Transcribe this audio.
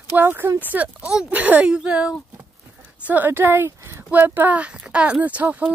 Welcome to Playville. So today we're back at the top of